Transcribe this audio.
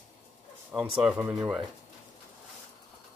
I'm sorry if I'm in your way.